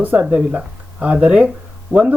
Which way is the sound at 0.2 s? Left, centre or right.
Centre.